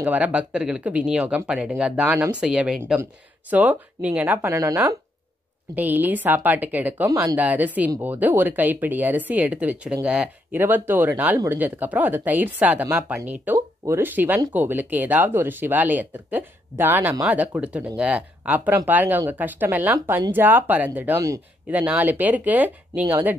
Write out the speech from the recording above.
அங்கே வர பக்தர்களுக்கு விநியோகம் பண்ணிடுங்க, தானம் செய்ய வேண்டும். ஸோ நீங்கள் என்ன பண்ணணும்னா, டெய்லி சாப்பாட்டுக்கு எடுக்கும் அந்த அரிசியும் போது ஒரு கைப்பிடி அரிசி எடுத்து வச்சுடுங்க. 21 நாள் முடிஞ்சதுக்கப்புறம் அதை தயிர் சாதமாக பண்ணிட்டு ஒரு சிவன் கோவிலுக்கு, ஏதாவது ஒரு சிவாலயத்திற்கு தானமாக அதை கொடுத்துடுங்க. அப்புறம் பாருங்கள், உங்கள் கஷ்டமெல்லாம் பஞ்சா பறந்துடும். இதை 4 பேருக்கு நீங்கள் வந்து